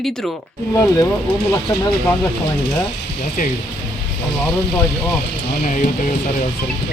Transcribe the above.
ನೀಡಿದರು. ತಿಂಗಳಲ್ಲಿ 1 ಲಕ್ಷ ಮೇಲೆ ಟ್ರಾನ್ಸಾಕ್ಷನ್ ಆಗಿದೆ. ಜಾಸ್ತಿ ಆಗಿದೆ. ಅದು ಅರೌಂಡ್ ಆಗಿ. ನಾನೇ 55,000 2 ಸರಿ.